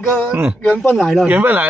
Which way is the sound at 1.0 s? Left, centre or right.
Centre.